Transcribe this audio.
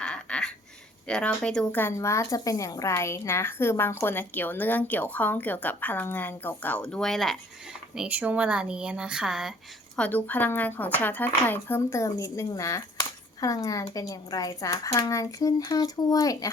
อ่ะ เดี๋ยวเราไปดูกันว่าจะเป็นอย่างไรนะ คือบางคนเกี่ยวเนื่องเกี่ยวข้องเกี่ยวกับพลังงานเก่าๆด้วยแหละ ในช่วงเวลานี้นะคะ ขอดูพลังงานของชาวธาตุไฟเพิ่มเติมนิดนึงนะ พลังงานเป็นอย่างไรจ๊ะ พลังงานขึ้น 5 ถ้วยนะ